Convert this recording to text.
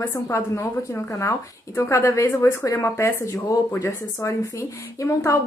Vai ser um quadro novo aqui no canal, então cada vez eu vou escolher uma peça de roupa ou de acessório, enfim, e montar o